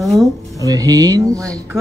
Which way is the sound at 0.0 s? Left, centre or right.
Centre.